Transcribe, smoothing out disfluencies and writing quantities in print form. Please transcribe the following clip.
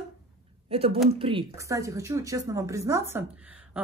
Это Bonprix. Кстати, хочу честно вам признаться,